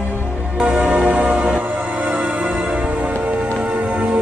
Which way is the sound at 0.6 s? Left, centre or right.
Right.